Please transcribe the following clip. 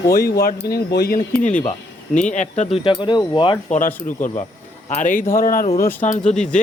ওই word meaning বই কিনে নিবা, নিয়ে একটা দুইটা করে ওয়ার্ড পড়া শুরু করবা। আর এই ধরনের অনুষ্ঠান যদি যে